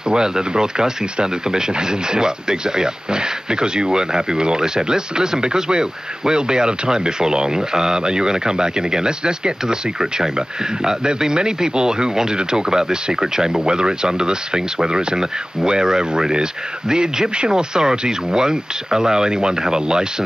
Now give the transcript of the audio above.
Well, the Broadcasting Standard Commission has insisted. Well, exactly, yeah. Because you weren't happy with what they said. Listen, because we'll be out of time before long, and you're going to come back in again. Let's get to the secret chamber. There have been many people who wanted to talk about this secret chamber, whether it's under the Sphinx, whether it's in the wherever it is. The Egyptian authorities won't allow anyone to have a license.